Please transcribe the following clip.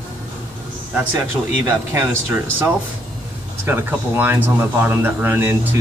That's the actual EVAP canister itself. It's got a couple lines on the bottom that run into